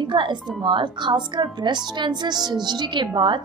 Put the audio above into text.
का इस्तेमाल खासकर breast cancer surgery के बाद।